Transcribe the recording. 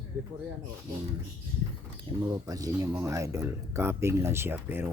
Before yan, oh. Yung mapapansin nyo mga idol, capping lang siya pero